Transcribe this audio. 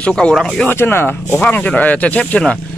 Suka urang, yo cenah, Ohang cenah, Cecep cenah.